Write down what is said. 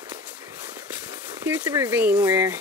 Here's the ravine where